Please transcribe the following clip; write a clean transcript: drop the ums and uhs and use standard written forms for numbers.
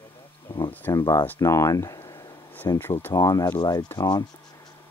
Well, it's 10 past 9 Central Time, Adelaide time.